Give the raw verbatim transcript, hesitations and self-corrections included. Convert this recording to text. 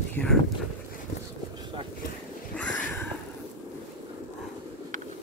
Here.